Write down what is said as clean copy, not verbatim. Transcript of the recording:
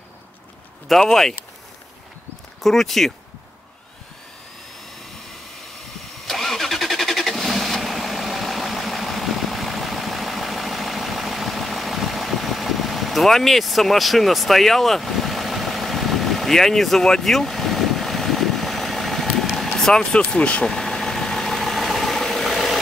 Давай, крути. 2 месяца машина стояла, я не заводил, сам все слышал.